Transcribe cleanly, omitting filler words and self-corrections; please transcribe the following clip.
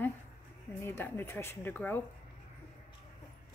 Okay? We need that nutrition to grow.